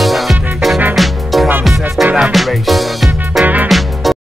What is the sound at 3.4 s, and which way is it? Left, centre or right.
Music, right.